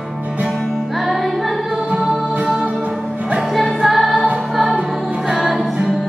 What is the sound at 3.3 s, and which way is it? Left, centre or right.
Music, centre.